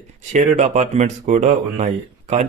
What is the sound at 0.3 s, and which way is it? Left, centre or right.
A man's voice, right.